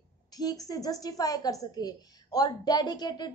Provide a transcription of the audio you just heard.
ठीक से जस्टिफाई कर सके और डेडिकेटेड।